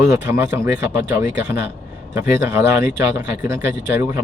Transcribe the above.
สวดธรรมสังเวคปัจจเวกขณะ Sabbe saṅkhārā aniccā. สังขารคือร่างกายจิตใจรูปธรรม